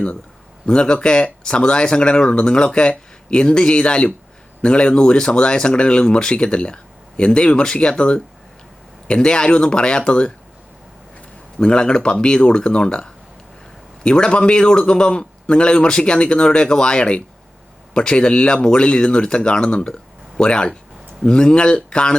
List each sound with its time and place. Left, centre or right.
0.7 s a man's voice: centre
11.6 s a man's voice: centre